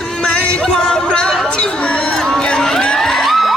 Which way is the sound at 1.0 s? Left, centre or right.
Left.